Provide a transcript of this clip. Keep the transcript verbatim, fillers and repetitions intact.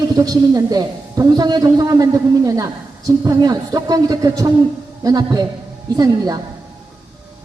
기독시민연대, 동성애 동성혼 반대 국민연합, 진평연 수도권 기독교 총연합회 이상입니다.